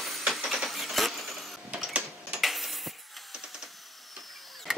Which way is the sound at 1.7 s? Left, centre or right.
Right.